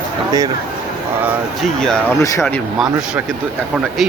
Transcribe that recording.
দের যে অনুসারীর মানুষরা কিন্তু এখন এই।